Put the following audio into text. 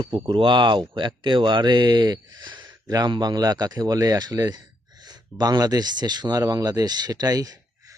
পুকুর, ওয়াও, একেবারে গ্রাম বাংলা কাকে বলে, আসলে বাংলাদেশ যে সোনার বাংলাদেশ সেটাই।